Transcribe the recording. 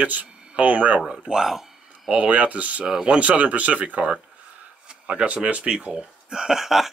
Its home railroad. Wow. All the way out this one Southern Pacific car. I got some SP coal.